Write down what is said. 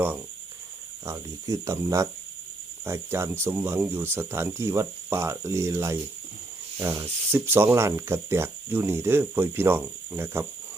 น้อง นี่คือตำหนัก อาจารย์สมหวังอยู่สถานที่วัดป่าเลไล 12 ล้านกระแตกอยู่นี่เด้อพ่อพี่น้องนะครับ